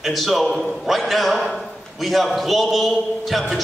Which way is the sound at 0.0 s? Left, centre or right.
Centre.